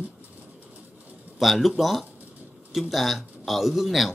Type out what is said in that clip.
Và lúc đó chúng ta ở hướng nào?